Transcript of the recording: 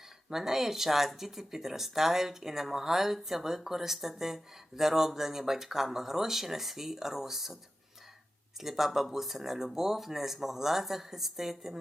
Минає час, діти підростають і намагаються використати зароблені батьками гроші на свій розсуд. Сліпа бабусина любов не змогла захистити.